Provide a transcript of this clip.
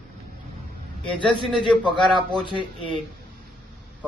એજન્સીને જે પગાર આપવો છે એ.